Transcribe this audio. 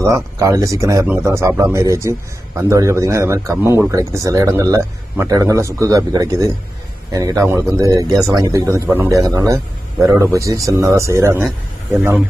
தான் காலையில் சீக்கிரம் ஏறணுங்க தான் சாப்பிடாம ஏறி வச்சு வந்த வழியில் பார்த்தீங்கன்னா இந்த மாதிரி கம்மங்கூழ் கிடைக்குது சில இடங்கள்ல, மற்ற இடங்கள்ல சுக்கு காப்பி கிடைக்குது. என்கிட்ட அவங்களுக்கு வந்து கேஸ் வாங்கி தூக்கிட்டு வந்து பண்ண முடியாததுனால வேற விட போச்சு சின்னதாக செய்கிறாங்க. இருந்தாலும்.